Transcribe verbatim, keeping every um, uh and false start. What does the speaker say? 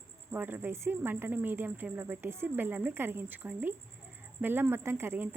Water వేసి మంటని medium ఫ్లేమ్లో పెట్టేసి బెల్లంని కరిగించుకోండి. బెల్లం మొత్తం కరిగిన.